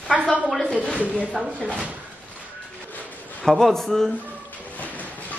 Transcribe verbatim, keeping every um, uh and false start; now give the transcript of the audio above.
他烧火的时候都顺便烧起来。好不好吃？